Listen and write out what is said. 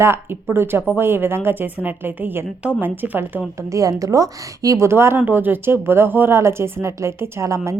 ఇప్పుడు చెప్పబోయే విధంగా చేసినట్లయితే ఎంతో మంచి ఫలితం ఉంటుంది. అందులో ఈ బుధవారం రోజు వచ్చే బుధహోరాల చేసినట్లయితే చాలా మంచి.